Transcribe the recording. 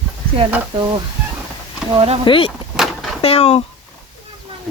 เชื่อรถตัว บ่ได้ เฮ้ย แต้ว